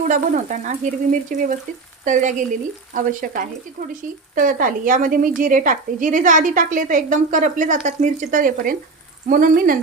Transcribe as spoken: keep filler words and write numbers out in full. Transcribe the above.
चिवडा बनवताना हिरवी मिरची व्यवस्थित तळल्या गेलेली आवश्यक आहे. ती थोडीशी तळत आली, यामध्ये मी जिरे टाकते. जिरे जर आधी टाकले तर एकदम करपले जातात मिरची तळेपर्यंत, म्हणून मी नंतर.